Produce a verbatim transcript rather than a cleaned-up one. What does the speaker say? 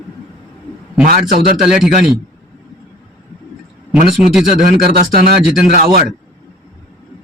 महाड चवदार तळे या ठिकाणी मनुस्मृतीचं दहन करत असताना जितेंद्र आव्हाड.